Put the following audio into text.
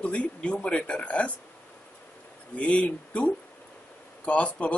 To the numerator as a into cos power.